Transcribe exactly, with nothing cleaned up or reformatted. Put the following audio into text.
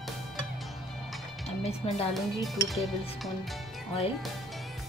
अब मैं इसमें डालूँगी to table spoon oil.